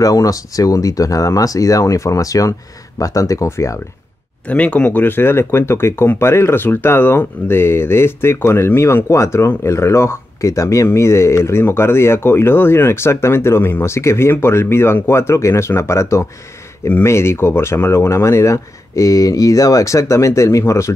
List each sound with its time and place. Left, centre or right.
0.0 s speech: left
4.5 s speech: centre; by 20.9 s left